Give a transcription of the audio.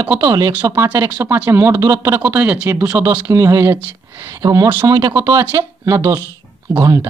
কত হলে 105 আর 105-এ মোট দূরত্বটা কত হয়ে যাচ্ছে? 210 কিমি হয়ে যাচ্ছে। এবং মোট সময়টা কত আছে না 10 ঘন্টা।